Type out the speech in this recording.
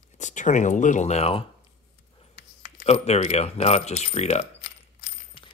It's turning a little now. Oh, there we go. Now it just freed up.